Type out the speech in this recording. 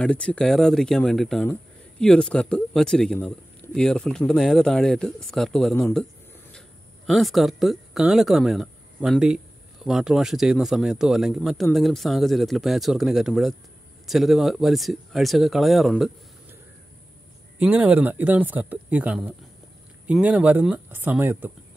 അടിച്ച് കയറാതിരിക്കാൻ വേണ്ടിയിട്ടാണ് ഈ ഒരു സ്കർട്ട് വച്ചിരിക്കുന്നത്. ഈ എയർ ഫിൽറ്ററിന്റെ നേരെ താഴെയായിട്ട് സ്കർട്ട് വരുന്നുണ്ട്. ആ സ്കർട്ട് കാലക്രമേണ വണ്ടി വാട്ടർ വാഷ് ചെയ്യുന്ന സമയത്തോ അല്ലെങ്കിൽ മറ്റെന്തെങ്കിലും സാഹചര്യത്തിൽ പാച്ച് വർക്കിനെ കയറ്റുമ്പോഴോ ചിലർ വലിച്ച് അഴിച്ചൊക്കെ കളയാറുണ്ട്. ഇങ്ങനെ വരുന്ന ഇതാണ് സ്കർട്ട് ഈ കാണുന്നത്. ഇങ്ങനെ വരുന്ന സമയത്തും